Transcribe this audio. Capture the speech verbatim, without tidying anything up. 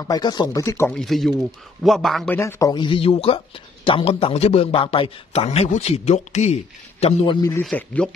ไปก็ส่งไปที่กล่อง อี ซี ยู ว่าบางไปนะกล่อง อี ซี ยู ก็จำคำสั่งของเชื้อเพลิงบางไป สั่งให้หัวฉีดยกที่จำนวน millisec ยก